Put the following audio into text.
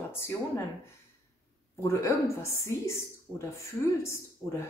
Situationen, wo du irgendwas siehst oder fühlst oder